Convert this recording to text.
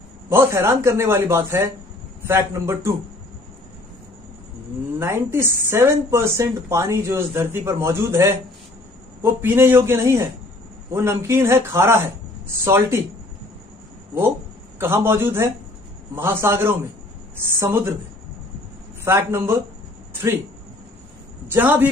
बहुत हैरान करने वाली बात है। फैक्ट नंबर 2, 97% पानी जो इस धरती पर मौजूद है वो पीने योग्य नहीं है, वो नमकीन है, खारा है, सॉल्टी। वो कहां मौजूद है? महासागरों में, समुद्र में। फैक्ट नंबर 3, जहां भी